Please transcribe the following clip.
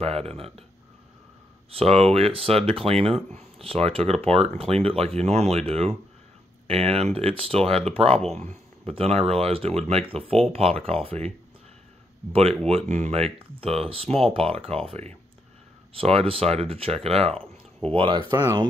Bad in it. So it said to clean it. So I took it apart and cleaned it like you normally do, and it still had the problem. But then I realized it would make the full pot of coffee, but it wouldn't make the small pot of coffee. So I decided to check it out. Well, what I found